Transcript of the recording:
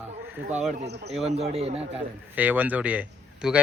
खूप आवडते, A1 जोडी आहे ना कारण. A1 जोडी आहे. तू काय?